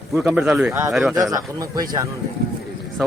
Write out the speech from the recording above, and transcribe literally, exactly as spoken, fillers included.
पूर्ण कंप्लीट चालू आहे. अरे वा. हा, दोन दिवस आपण मग पैसे आणून दे. सव्वा.